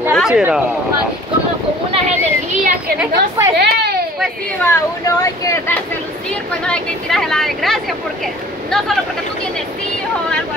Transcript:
Como con unas energías que no sé. Pues sí, va, uno hay que darse a lucir, pues no hay que tirarse la desgracia, porque no solo porque tú tienes hijos o algo.